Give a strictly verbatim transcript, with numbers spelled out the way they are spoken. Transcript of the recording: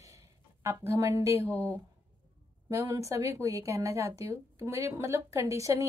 आप घमंडी हो। मैं उन सभी को ये कहना चाहती हूँ कि मेरी मतलब कंडीशन ही।